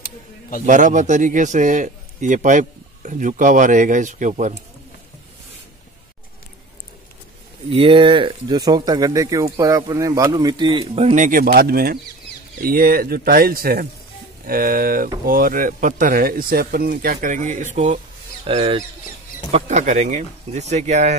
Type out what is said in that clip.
बराबर तरीके से ये पाइप झुका हुआ रहेगा इसके ऊपर। ये जो सोख्ता गड्ढे के ऊपर अपने बालू मिट्टी भरने के बाद में ये जो टाइल्स है और पत्थर है, इससे अपन क्या करेंगे, इसको पक्का करेंगे, जिससे क्या है।